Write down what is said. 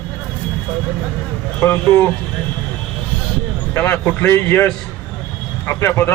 परंतु त्याला कुठलंही यश आपल्या पदरात.